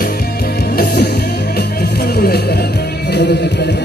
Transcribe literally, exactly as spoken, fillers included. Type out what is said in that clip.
사랑을 할까요? 단독을 할까요?